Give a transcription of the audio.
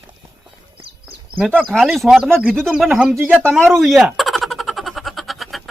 મેં તો ખાલી શોર્ટમાં કીધું તું, પણ સમજી ગયા તમારું યાર.